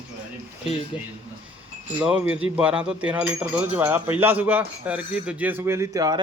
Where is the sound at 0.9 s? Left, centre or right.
Centre.